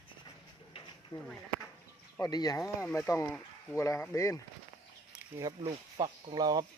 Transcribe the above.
อร่อยนะครับ ก็ดีฮะไม่ต้องกลัวแล้วครับเบน นี่ครับลูกฟักของเราครับ